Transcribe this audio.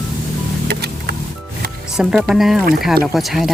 สำหรับมะนาวนะคะ เราก็ใช้ได้